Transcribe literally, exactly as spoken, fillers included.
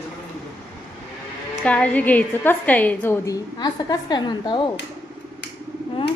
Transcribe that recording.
काळजी घ्यायचं कस काय जोदी, असं कस काय म्हणता हो? हं?